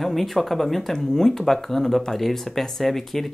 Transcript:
Realmente o acabamento é muito bacana do aparelho, você percebe que ele